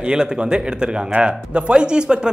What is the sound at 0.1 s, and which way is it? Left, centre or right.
Speech, centre.